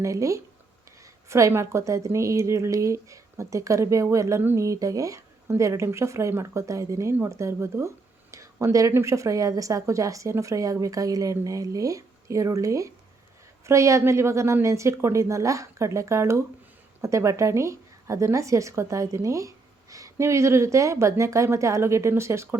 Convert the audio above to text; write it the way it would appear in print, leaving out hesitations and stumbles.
ಎಣ್ಣೆಯಲ್ಲಿ ಫ್ರೈ ಮಾಡ್ಕೊತಾ ಇದ್ದೀನಿ. ಈರುಳ್ಳಿ ಮತ್ತು ಕರಿಬೇವು ಎಲ್ಲನೂ ನೀಟಾಗಿ ಒಂದೆರಡು ನಿಮಿಷ ಫ್ರೈ ಮಾಡ್ಕೊತಾ ಇದ್ದೀನಿ. ನೋಡ್ತಾ ಇರ್ಬೋದು, ಒಂದೆರಡು ನಿಮಿಷ ಫ್ರೈ ಆದರೆ ಸಾಕು, ಜಾಸ್ತಿ ಏನು ಫ್ರೈ ಆಗಬೇಕಾಗಿಲ್ಲ ಎಣ್ಣೆಯಲ್ಲಿ. ಈರುಳ್ಳಿ ಫ್ರೈ ಆದಮೇಲೆ ಇವಾಗ ನಾನು ನೆನೆಸಿಟ್ಕೊಂಡಿದ್ನಲ್ಲ ಕಡಲೆಕಾಳು ಮತ್ತು ಬಟಾಣಿ, ಅದನ್ನು ಸೇರಿಸ್ಕೊತಾ ಇದ್ದೀನಿ. ನೀವು ಇದ್ರ ಜೊತೆ ಬದನೆಕಾಯಿ ಮತ್ತು ಆಲೂಗೆಡ್ಡೆನೂ ಸೇರಿಸ್ಕೊಂಡು.